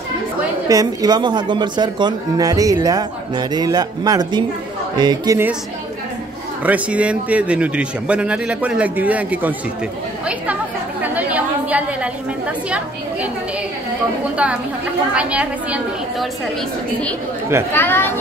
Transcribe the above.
Bien, y vamos a conversar con Narela Martín, quien es residente de nutrición. Bueno, Narela, ¿cuál es la actividad, en qué consiste? Hoy estamos festejando el Día Mundial de la Alimentación en conjunto a mis otras compañeras residentes y todo el servicio, ¿sí? Claro. Cada año